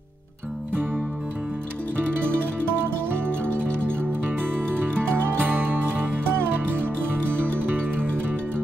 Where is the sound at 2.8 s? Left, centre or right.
Right.